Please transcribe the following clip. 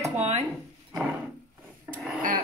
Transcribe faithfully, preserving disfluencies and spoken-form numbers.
Wine. Uh,